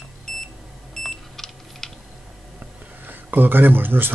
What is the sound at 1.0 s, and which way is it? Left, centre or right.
Beep, centre.